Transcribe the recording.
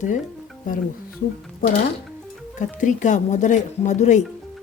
பாருங்க, சூப்பராக கத்திரிக்காய் மதுரை.